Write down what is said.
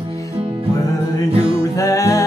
Were you there?